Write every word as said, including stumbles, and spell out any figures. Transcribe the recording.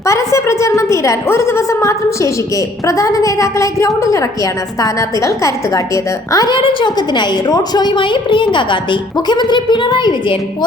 പരസ്യ പ്രചരണം തീരാൻ ഒരു ദിവസം മാത്രം ശേഷിക്കെ പ്രധാന നേതാക്കളെ ഗ്രൗണ്ടിലിറക്കിയാണ് സ്ഥാനാർത്ഥികൾ കരുത്തുകാട്ടിയത്. ആര്യാടൻ ഷൗക്കത്തിനായി റോഡ് ഷോയുമായി പ്രിയങ്ക ഗാന്ധി. മുഖ്യമന്ത്രി പിണറായി വിജയൻ.